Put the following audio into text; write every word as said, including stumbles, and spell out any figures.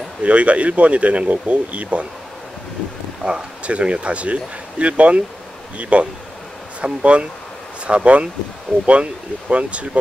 여기가 일 번이 되는 거고 이 번. 아, 죄송해요. 다시 일 번, 이 번, 삼 번, 사 번, 오 번, 육 번, 칠 번.